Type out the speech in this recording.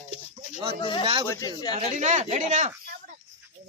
ರೆಡಿನಾ ರೆಡಿನಾ?